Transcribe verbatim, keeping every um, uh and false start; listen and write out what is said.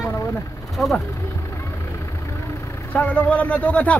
Oga. Sa lo wala na toga.